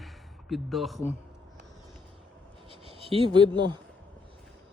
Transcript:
Під дахом. І видно.